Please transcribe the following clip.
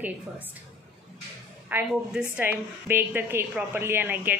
Cake first. I hope this time bake the cake properly and I get.